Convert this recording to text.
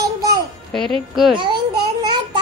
Very good. Rabindranath.